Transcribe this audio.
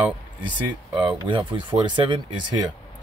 Now you see we have 47 is here.